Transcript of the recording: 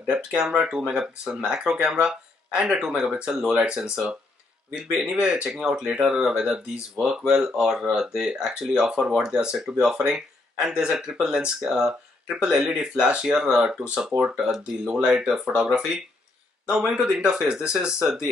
depth camera, 2 megapixel macro camera, and a 2 megapixel low light sensor. We'll be anyway checking out later whether these work well or they actually offer what they are said to be offering. And there's a triple lens, triple LED flash here to support the low light photography. Now moving to the interface, this is the